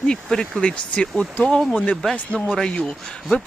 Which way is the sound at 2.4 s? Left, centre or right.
Centre.